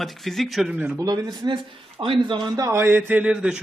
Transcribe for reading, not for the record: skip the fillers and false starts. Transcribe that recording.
Fizik çözümlerini bulabilirsiniz. Aynı zamanda AYT'leri de